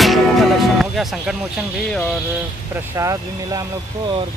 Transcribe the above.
हम लोगों का दर्शन हो गया, संकट मोचन भी और प्रसाद भी मिला हम लोग को। और।